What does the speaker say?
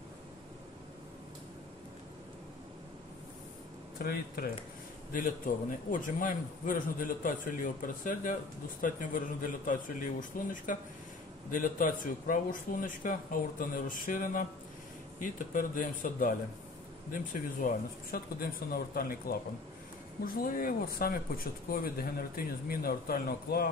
3,3. Дилатований. Отже, маємо виражену дилатацію лівого передсердя, достатньо виражену дилатацію лівого шлуночка, дилатацію правого шлуночка, аорта не розширена. І тепер дивимося далі. Дивимося візуально. Спочатку дивимося на аортальний клапан. Можливо, самі початкові дегенеративні зміни аортального клапана.